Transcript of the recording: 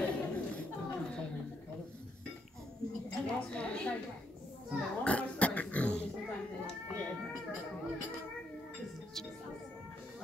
Okay, one more story. Sometimes.